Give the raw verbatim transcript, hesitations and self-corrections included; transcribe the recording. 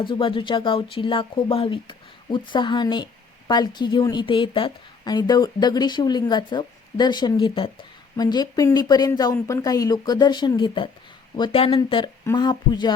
आजूबाजूच्या गावची लाखो भाविक उत्साहाने पालखी घेऊन इथे येतात आणि द दगडी शिवलिंगाचं दर्शन घेतात. म्हणजे पिंडीपर्यंत जाऊन पण काही लोक दर्शन घेतात व त्यानंतर महापूजा.